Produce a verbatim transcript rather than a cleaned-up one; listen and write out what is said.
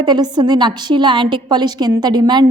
తెలుస్తుంది నక్షీల యాంటిక్ పాలిష్కి ఎంత డిమాండ్.